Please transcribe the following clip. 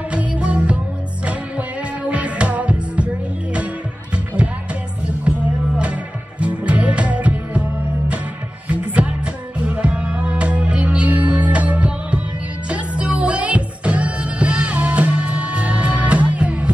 We were going somewhere with all this drinking. Well, I guess the Cuervo, well, it led me on. 'Cause I turned around and you were gone. You're just a waste of life.